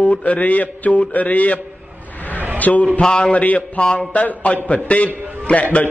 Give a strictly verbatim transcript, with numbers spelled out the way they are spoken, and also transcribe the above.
តរៀបជូតរៀបជូតផងរៀបផងទៅអុចប្រទីបណែដូច។